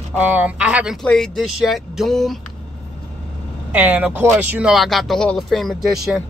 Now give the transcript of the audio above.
I haven't played this yet, Doom. And of course, you know, I got the Hall of Fame edition.